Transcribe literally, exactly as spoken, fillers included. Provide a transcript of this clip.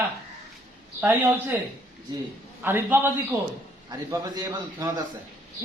তাই হয়েছে। জি। আরিফ বাবাজি কই? আরিফ বাবাজি এবার ক্ষমতা আছে।